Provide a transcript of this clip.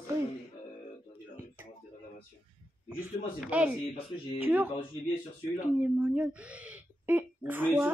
Attendez, la référence des réservations. Justement, c'est parce que j'ai pas reçu les billets sur celui-là. Une fois.